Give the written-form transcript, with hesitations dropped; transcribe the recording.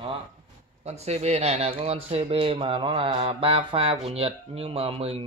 Đó. Con CB này là con CB mà nó là 3 pha của Nhật, nhưng mà mình.